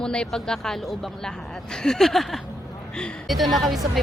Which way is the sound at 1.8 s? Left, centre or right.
Centre.